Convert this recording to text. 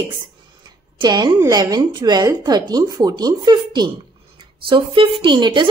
6, 10, 11, 12, 13, 14, 15. So 15, it is